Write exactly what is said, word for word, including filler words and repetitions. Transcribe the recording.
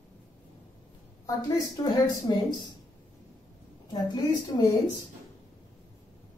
At least two heads means, at least means.